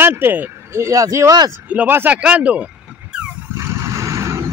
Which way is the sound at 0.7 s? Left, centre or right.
Right.